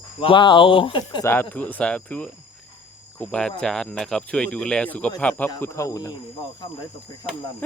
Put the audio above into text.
ว่าเอา สาธุสาธุ ครูบาอาจารย์นะครับ ช่วยดูแลสุขภาพพระผู้เฒ่านะ นี่บอกคำใดตกไปคำนั้น